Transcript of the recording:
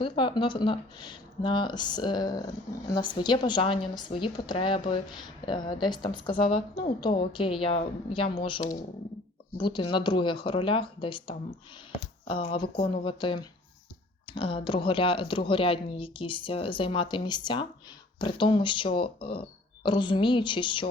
На своє бажання, на свої потреби, десь там сказала: ну, то окей, я можу бути на других ролях, десь там виконувати другорядні якісь, займати місця, при тому, що розуміючи, що